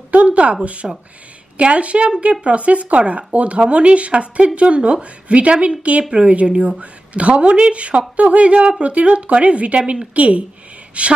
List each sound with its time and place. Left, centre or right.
0.1 s a sound: right
0.8 s speech: centre
1.6 s a woman's voice: right